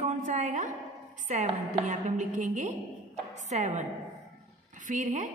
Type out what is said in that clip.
कौन सा आएगा? 7। तो यहाँ पे हम लिखेंगे 7। फिर है।